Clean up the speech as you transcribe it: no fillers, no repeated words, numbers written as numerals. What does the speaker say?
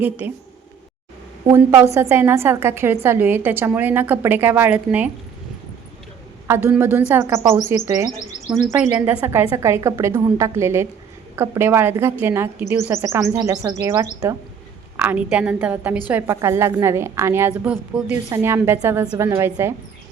घेते. ऊन पावसाचा आहे ना सारखा खेळ चालू आहे, त्याच्यामुळे ना कपडे काय वाळत नाही. अधूनमधून सारखा पाऊस येतो आहे, म्हणून पहिल्यांदा सकाळी सकाळी कपडे धुवून टाकलेले आहेत. कपडे वाळत घातले ना की दिवसाचं काम झाल्यासारखे वाटतं. आणि त्यानंतर आता मी स्वयंपाकाला लागणार आहे आणि आज भरपूर दिवसांनी आंब्याचा रस बनवायचा आहे.